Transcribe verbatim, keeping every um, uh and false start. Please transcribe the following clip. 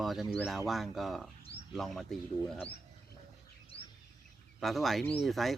พอจะมีเวลาว่างก็ลองมาตีดูนะครับ ปลาสวายนี่ไซส์